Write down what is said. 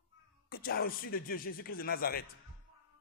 Que tu as reçu de Dieu, Jésus-Christ de Nazareth.